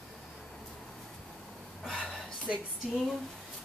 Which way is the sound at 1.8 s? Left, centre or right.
Centre.